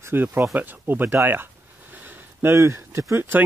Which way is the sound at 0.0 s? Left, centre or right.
Right.